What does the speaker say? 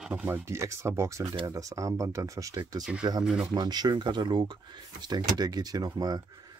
Nochmal die extra Box, in der das Armband dann versteckt ist. Und wir haben hier nochmal einen schönen Katalog. Ich denke, der geht hier nochmal.